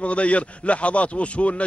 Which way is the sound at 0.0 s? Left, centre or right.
Left.